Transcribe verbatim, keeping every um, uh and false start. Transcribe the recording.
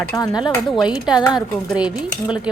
அதனால் வந்து ஒயிட்டாக தான் இருக்கும் கிரேவி. உங்களுக்கு.